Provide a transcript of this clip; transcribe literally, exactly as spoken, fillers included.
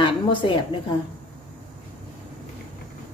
ดบ่แซ่บเลยค่ะ